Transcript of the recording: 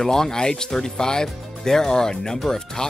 Along IH-35, there are a number of top